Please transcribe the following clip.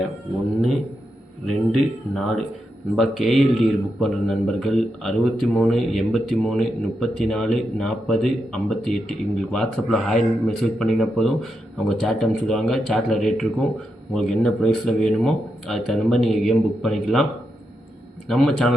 1, 2, 4. நண்பா, KLTR book பண்ணுற நண்பர்கள் 63 83 34 40 58. இவங்களுக்கு வாட்ஸ்அப்பில் ஹாய் மெசேஜ் பண்ணிங்கன்னா போதும், அவங்க சேட் அனுப்பிச்சுடுவாங்க. சேட்டில் ரேட் இருக்கும். உங்களுக்கு என்ன ப்ரைஸில் வேணுமோ அதுக்கு தகுந்த மாதிரி நீங்கள் கேம் புக் பண்ணிக்கலாம். நம்ம சேனல்.